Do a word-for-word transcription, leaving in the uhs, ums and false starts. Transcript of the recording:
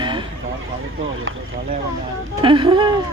Xó cái tô, xó leo.